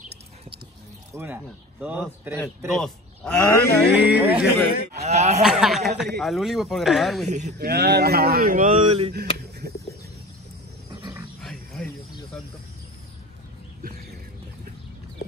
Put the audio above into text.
Una, dos, tres, tres. Dos. Ay, A Luli, güey, por grabar, güey. Ay, Ay, Dios mío santo.